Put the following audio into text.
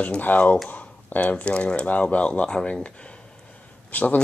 Imagine how I am feeling right now about not having stuff in.